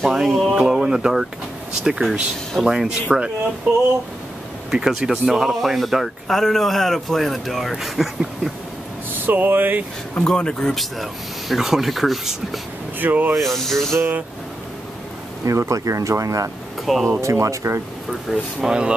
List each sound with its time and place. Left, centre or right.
0.0 s a sound: centre
0.5 s speech: centre
4.6 s speech: centre
9.1 s speech: right
10.1 s speech: centre
13.0 s speech: right
13.4 s speech: centre
15.4 s speech: right
16.8 s speech: centre
17.2 s speech: right
18.3 s speech: centre